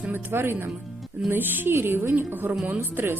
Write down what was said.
Тваринами. Нижчий рівень гормону стресу.